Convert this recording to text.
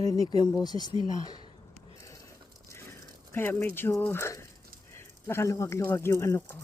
Rinig ko yung boses nila. Kaya medyo nakaluwag-luwag yung ano ko.